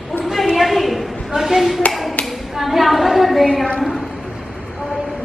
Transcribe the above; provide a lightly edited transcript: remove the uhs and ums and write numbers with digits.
उसमें रिया जी।